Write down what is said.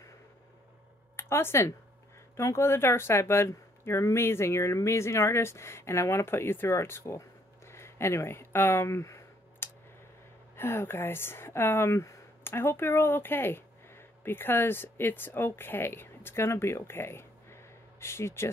Austin, don't go to the dark side, bud. You're amazing. You're an amazing artist, and I want to put you through art school. Anyway, oh, guys, I hope you're all okay, because it's okay. It's gonna be okay. She just